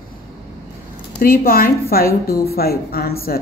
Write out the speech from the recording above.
3.525 answer.